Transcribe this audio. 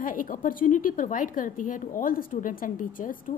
एक opportunity provide करती है to all the students and teachers to